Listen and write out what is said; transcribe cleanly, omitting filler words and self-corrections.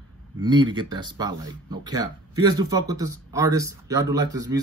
Need to get that spotlight. No cap. If you guys do fuck with this artist, y'all do like this music.